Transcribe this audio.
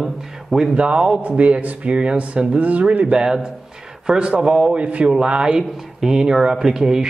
without the experience, and this is really bad. First of all, if you lie in your application,